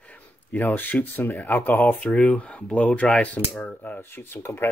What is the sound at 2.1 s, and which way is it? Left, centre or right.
Speech, left.